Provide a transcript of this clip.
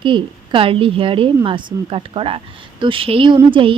Curly হেয়ারে mushroom কাট করা। তো সেই অনুযায়ী।